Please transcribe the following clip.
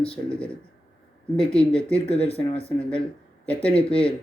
சொல்லுகிறது. இன்றைக்கு இந்த தீர்க்க தரிசன வசனங்கள் எத்தனை பேர்?